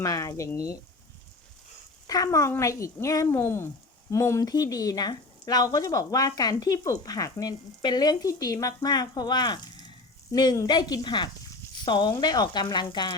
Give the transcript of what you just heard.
มาอย่างนี้ ถ้ามองในอีกแง่มุม มุมที่ดีนะ เราก็จะบอกว่าการที่ปลูกผักเนี่ยเป็นเรื่องที่ดีมากๆ เพราะว่า 1ได้กินผัก 2ได้ออกกำลังกาย